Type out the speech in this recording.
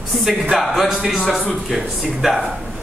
Всегда, 24 часа в сутки, всегда.